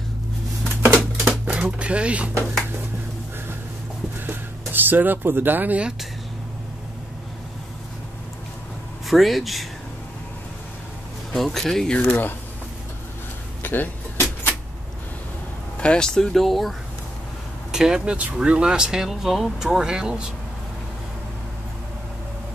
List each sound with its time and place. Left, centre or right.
1.2 s typewriter: centre
4.3 s speech: right
9.0 s speech: centre
11.3 s speech: centre
12.0 s speech: left
13.6 s vehicle: left
15.8 s speech: centre